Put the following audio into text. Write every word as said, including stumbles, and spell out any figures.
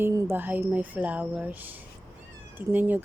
Bahay may flowers. Tignan nyo.